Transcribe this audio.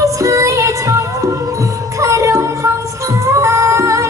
ใช่ชม คารมของชาย